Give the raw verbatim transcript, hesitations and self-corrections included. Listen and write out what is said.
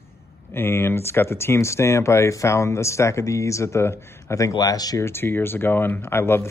And it's got the team stamp. I found a stack of these at the, I think last year, two years ago, and I love the